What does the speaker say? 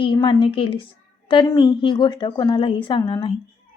मान्य केलीस तर मी ही गोष्ट कोणालाही सांगणार नाही.